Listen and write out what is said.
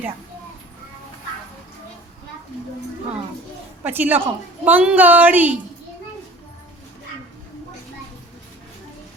હા, પછી લખો બંગડી.